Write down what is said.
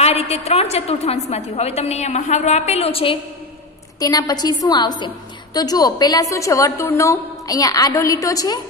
આ રીતે 3 ચતુર્થાંશમાં થયું. હવે તમને અહીંયા મહાવરો આપેલો છે, તેના પછી શું આવશે? તો જુઓ, પેલા શું છે? વર્તુળનો અહીંયા આડો લીટો છે.